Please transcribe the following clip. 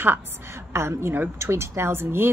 Huts, 20,000 years.